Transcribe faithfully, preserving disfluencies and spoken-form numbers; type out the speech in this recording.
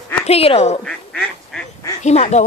Pick it up. He might go.